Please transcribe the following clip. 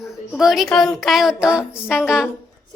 गोळी खाऊन काय होतं सांगा.